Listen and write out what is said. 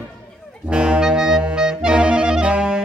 (no speech)